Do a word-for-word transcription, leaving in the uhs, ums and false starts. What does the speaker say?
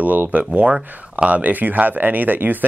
A little bit more. Um, if you have any that you think